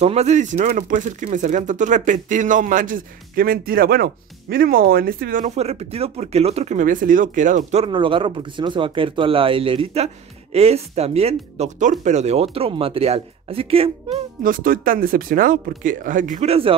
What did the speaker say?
Son más de 19, no puede ser que me salgan tantos repetidos, no manches, qué mentira. Bueno, mínimo en este video no fue repetido porque el otro que me había salido, que era doctor, no lo agarro porque si no se va a caer toda la hilerita. Es también doctor, pero de otro material. Así que no estoy tan decepcionado porque, ay, qué cura se va.